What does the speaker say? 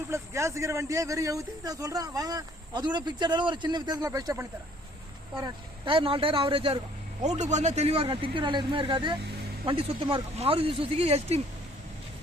Plus case இருக்கிற வண்டியே வெறும் 75 தான் சொல்கிறேன். வாங்க, அது கூட பிக்சர் ஒரு சின்ன வித்தியாசத்தில் பெஸ்ட்டாக பண்ணி தரேன். பாருங்க, டயர் நாலு டயர் ஆவரேஜாக இருக்கும். அவுட்டு பார்த்தீங்கன்னா தெளிவாக இருக்கும். டிங்கர் வேலை எதுவுமே இருக்காது. வண்டி சுத்தமாக இருக்கும். Maruti Suzuki esteem.